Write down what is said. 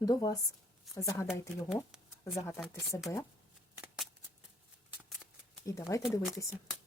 До вас. Загадайте його, загадайте себе. І давайте дивитися.